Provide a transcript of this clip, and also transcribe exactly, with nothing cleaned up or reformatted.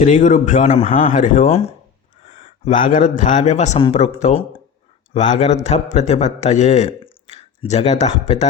శ్రీ గురుభ్యో నమః. హరి ఓం. వాగర్ధావివ సంపృక్తౌ వాగర్ధ ప్రతిపత్తయే జగతః పిత.